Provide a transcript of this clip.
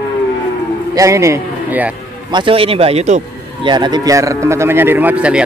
Yang ini, ya. Masuk ini, Mbak, YouTube. Ya, nanti biar teman-teman yang di rumah bisa lihat.